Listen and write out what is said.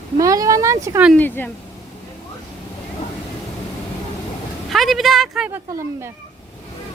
Merdivenden çık anneciğim. Hadi bir daha kay bakalım be.